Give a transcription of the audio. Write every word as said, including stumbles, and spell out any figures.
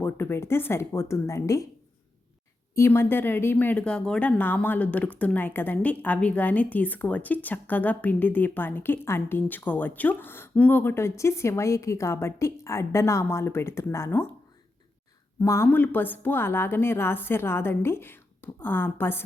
బొట్టు పెడితే సరిపోతుందండి. ఈ మధ్య రెడీమేడ్గా కూడా నామాలు దొరుకుతున్నాయి కదండి, అవి కానీ తీసుకువచ్చి చక్కగా పిండి దీపానికి అంటించుకోవచ్చు. ఇంకొకటి వచ్చి శివయ్యకి కాబట్టి అడ్డనామాలు పెడుతున్నాను. మామూలు పసుపు అలాగనే రాస్తే రాదండి, పసుపు.